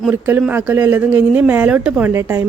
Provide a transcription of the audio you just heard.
മുറിക്കലും ആക്കലും എല്ലതും കഴിഞ്ഞ് മേലോട്ട് പോകണ്ടേ ടൈം.